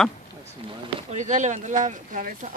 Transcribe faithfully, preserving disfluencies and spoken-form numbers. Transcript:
Ahorita levantó la cabeza.